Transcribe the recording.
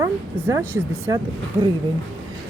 За 60 гривень.